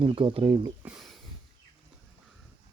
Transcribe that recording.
നിൽക്കും, അത്രയേ ഉള്ളൂ.